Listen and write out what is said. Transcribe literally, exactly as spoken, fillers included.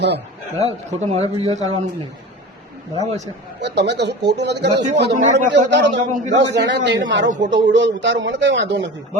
બરાબર, ખોટો મારો વિડીયો કરવાનું જ નહીં, બરાબર છે? તમે કશું ખોટું નથી કરતા. શું વાંધો? મારો વિડીયો ઉતારો તમે. દસ જણા થઈને મારો ફોટો વિડીયો ઉતારો, મને કઈ વાંધો નથી.